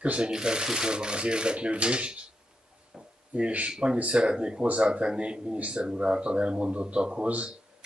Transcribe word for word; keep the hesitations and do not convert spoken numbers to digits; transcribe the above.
Köszönjük elsősorban az érdeklődést, és annyit szeretnék hozzátenni miniszter úr által elmondottakhoz,